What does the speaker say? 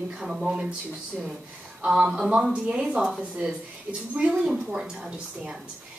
Come a moment too soon. Among DA's offices, it's really important to understand.